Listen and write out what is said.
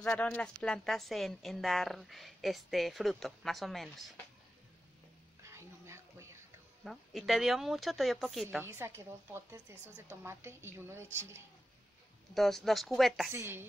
Tardaron las plantas en dar este fruto, más o menos? Ay, no me acuerdo. ¿No? ¿Y te dio mucho o te dio poquito? Sí, saqué dos botes de esos de tomate y uno de chile. Dos cubetas. Sí.